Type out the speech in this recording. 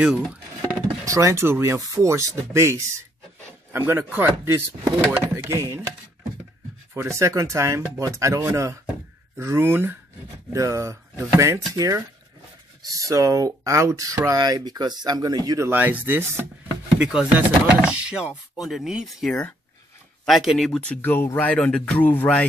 Do trying to reinforce the base. I'm gonna cut this board again for the second time, but I don't want to ruin the vent here. So I will try, because I'm gonna utilize this, because that's another shelf underneath here. I can able to go right on the groove right.